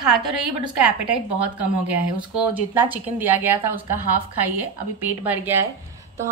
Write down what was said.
खा तो रही है बट उसका एपेटाइट बहुत कम हो गया है। उसको जितना चिकन दिया गया था उसका हाफ खाई है, अभी पेट भर गया है। तो।